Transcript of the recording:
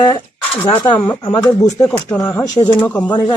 যাতে আমাদের বুঝতে কষ্ট না হয় সেজন্য কোম্পানিরা।